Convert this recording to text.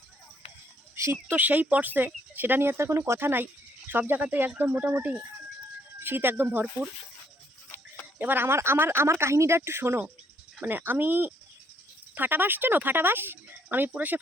শীত তো সেই পড়ছে, সেটা নিয়ে তো কোনো কথা নাই। সব জায়গাতেই একদম মোটামুটি শীত একদম ভরপুর। এবার আমার আমার আমার কাহিনীটা একটু শোনো। মানে আমি ফাটাবাস চেনো? ফাটাবাস, আমি পুরো সে।